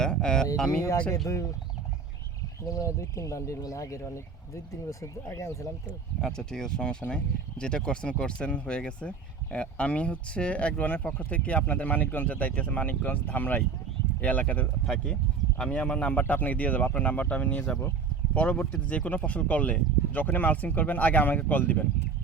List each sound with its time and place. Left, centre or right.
0.0 s a sound: centre
0.5 s speech: centre
2.6 s speech: left
6.2 s speech: centre